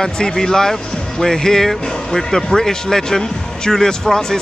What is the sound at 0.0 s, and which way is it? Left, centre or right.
A man's voice, centre.